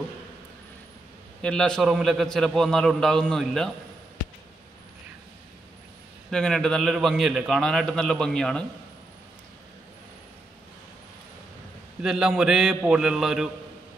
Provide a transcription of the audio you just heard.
എല്ലാ ഷോറൂമിലൊക്കെ ചിലപ്പോൾ വന്നാലും ഉണ്ടാകുന്നുമില്ല. ഇതെങ്ങനെയുണ്ട്? നല്ലൊരു ഭംഗിയല്ലേ കാണാനായിട്ട്? നല്ല ഭംഗിയാണ്. ഇതെല്ലാം ഒരേപോലെയുള്ള ഒരു